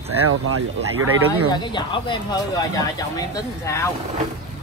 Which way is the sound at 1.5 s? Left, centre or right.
Centre.